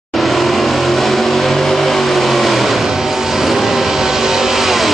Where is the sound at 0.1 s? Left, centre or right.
Centre.